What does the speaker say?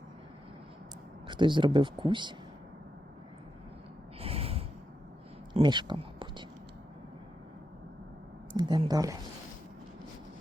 Хтось зробив кусь. Мишка, мабуть. Йдемо далі.